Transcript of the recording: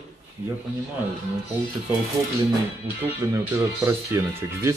Я понимаю, но получится утопленный вот этот простеночек. Здесь.